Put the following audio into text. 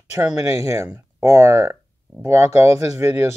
Terminate him or block all of his videos.